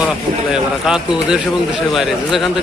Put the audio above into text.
রহমতুল্লাহ বারাকাতু। দেশ এবং দেশের বাইরে যে যেখান থেকে।